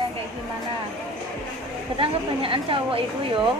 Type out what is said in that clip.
Kayak gimana? Kadang kebanyakan cowok itu yo.